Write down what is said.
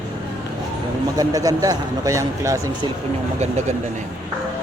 Yung maganda-ganda, ano kayang klaseng cellphone yung maganda-ganda na yun?